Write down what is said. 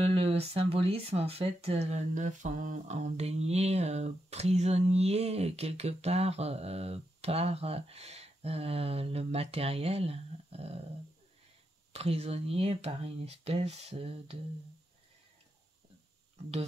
Le symbolisme, en fait, le neuf en denier, prisonnier quelque part par le matériel, prisonnier par une espèce de